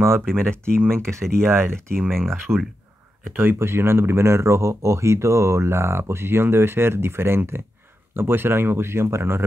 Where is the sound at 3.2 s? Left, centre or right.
Right.